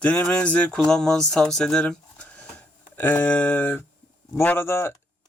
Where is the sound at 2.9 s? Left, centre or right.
Left.